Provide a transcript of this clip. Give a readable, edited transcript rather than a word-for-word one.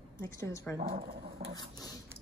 Next to his friend.